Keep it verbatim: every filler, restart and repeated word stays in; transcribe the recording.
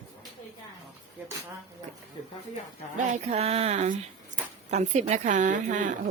เก็บค่าขยะ เก็บค่าขยะครับ ได้ค่ะ สามสิบนะคะห้า